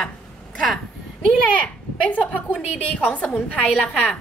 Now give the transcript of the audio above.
ค่ะ นี่แหละเป็นสรรพคุณดีๆของสมุนไพรล่ะค่ะ